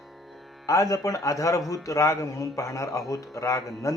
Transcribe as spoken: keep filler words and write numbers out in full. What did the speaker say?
आज आपण आधारभूत राग म्हणून पाहणार आहोत राग नंद.